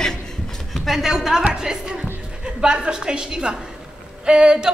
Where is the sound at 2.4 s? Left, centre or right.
Centre.